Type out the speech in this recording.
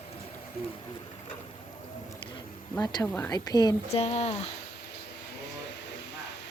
มาถวายเพลจ้า